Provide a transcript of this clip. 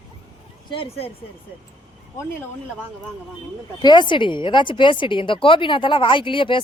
சரி சரி சரி சரி, ஒன்றும் இல்லை ஒன்றும் இல்லை, வாங்க வாங்க வாங்க, ஒன்றும் தப்பு. பேசுடி, ஏதாச்சும் பேசுடி. இந்த கோபிநாத்தெல்லாம் வாய்க்குள்ளேயே பேச.